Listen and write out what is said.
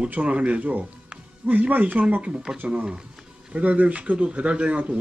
5,000원 할인해줘. 이거 22,000원밖에 못 받잖아. 배달대행 시켜도 배달대행한테.